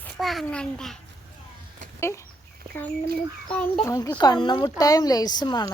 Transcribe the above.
വാങ്ങണ്ടേ? എനിക്ക് കണ്ണുമുട്ടായും ലേസും വേണം.